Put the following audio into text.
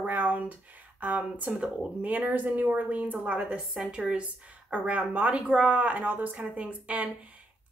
Around some of the old manors in New Orleans. A lot of the centers around Mardi Gras and all those kind of things. And